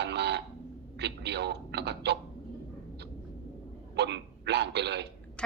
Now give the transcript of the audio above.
มาคลิปเดียวแล้วก็จบ บนล่างไปเลย